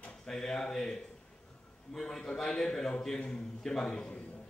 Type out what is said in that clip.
Esta idea de muy bonito el baile, pero ¿quién va a dirigirlo?